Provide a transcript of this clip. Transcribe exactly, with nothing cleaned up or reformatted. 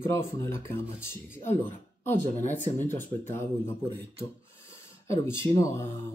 Microfono e la cam accesi. Allora, oggi a Venezia, mentre aspettavo il vaporetto, ero vicino a